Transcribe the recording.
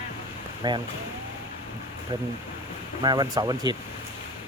แม่น เพิ่น มาวันเสาร์วันอาทิตย์